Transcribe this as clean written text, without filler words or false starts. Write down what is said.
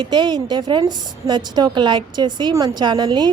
అయితే ఇంతే ఫ్రెండ్స్, నచ్చితే ఒక లైక్ చేసి మన ఛానల్ని.